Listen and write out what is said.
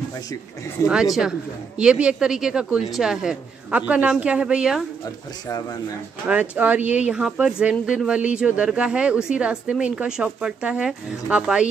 अच्छा, ये भी एक तरीके का कुलचा है। आपका नाम क्या है भैया? अच्छा, और ये यहाँ पर ज़ैनुद्दीन वली जो दरगाह है उसी रास्ते में इनका शॉप पड़ता है। आप आइए।